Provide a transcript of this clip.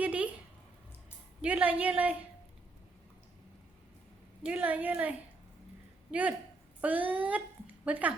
ยืดดิ ยืดเลยยืดเลย ยืดเลยยืดเลย ยืดปื๊ดปื๊ดก่อน